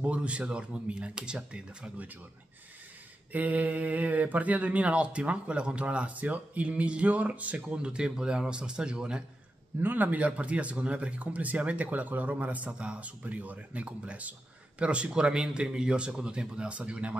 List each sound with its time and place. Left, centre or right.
0.0 s speech: right
3.3 s speech: right
7.8 s a man's voice: centre
9.8 s speech: right